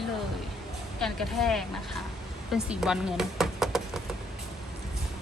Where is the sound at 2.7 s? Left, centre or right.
Centre.